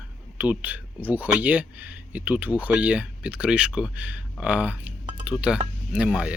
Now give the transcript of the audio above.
Тут вухо є, і тут вухо є під кришку, а тут немає.